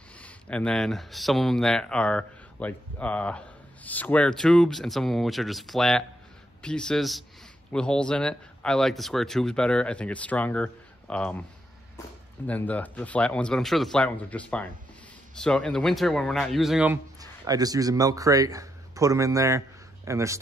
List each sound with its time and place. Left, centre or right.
0.2 s speech: centre
12.4 s speech: centre